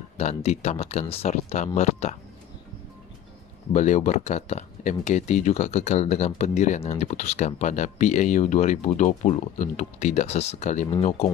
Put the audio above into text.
dan ditamatkan serta-merta. Beliau berkata, MKT juga kekal dengan pendirian yang diputuskan pada PAU 2020 untuk tidak sesekali menyokong.